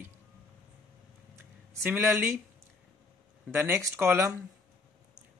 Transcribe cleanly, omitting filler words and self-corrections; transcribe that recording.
Similarly, the next column.